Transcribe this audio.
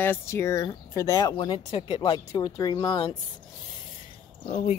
Last year for that one, it took it like 2 or 3 months. Well, we